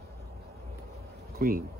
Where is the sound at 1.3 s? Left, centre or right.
Right.